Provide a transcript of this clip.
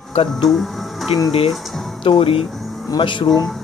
कद्दू, टिंडे, तोरी, मशरूम।